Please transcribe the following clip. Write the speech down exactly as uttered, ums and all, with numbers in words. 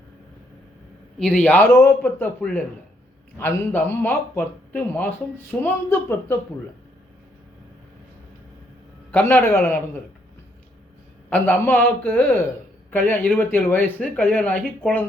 இது யாரோ பெத்த புள்ள இல்லை, அந்த அம்மா பத்து மாதம் சுமந்து பெத்த புள்ள. கர்நாடகாவில் நடந்திருக்கு. அந்த அம்மாவுக்கு கல்யாணம், இருபத்தி ஏழு வயசு, கல்யாணம் ஆகி குழந்தை.